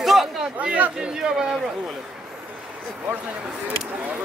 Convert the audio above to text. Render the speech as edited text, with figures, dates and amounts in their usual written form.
Можно не материться?